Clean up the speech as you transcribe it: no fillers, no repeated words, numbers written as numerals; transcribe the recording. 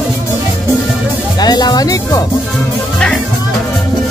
La del abanico.